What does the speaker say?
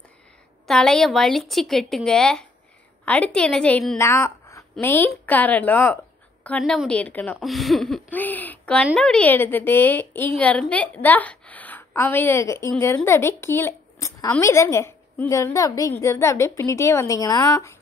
தலையை வலிச்சு கெட்டுங்க. அடுத்து என்ன செய்யணும்னா மெயின் காரணம் கொண்ட முடி எடுக்கணும். கொண்ட முடி எடுத்துட்டு இங்கேருந்து தான் அமைதியாக இருக்குது. இங்கேருந்து அப்படியே கீழே அமைதியாருங்க. இங்கேருந்து அப்படியே பின்னிட்டே வந்தீங்கன்னா.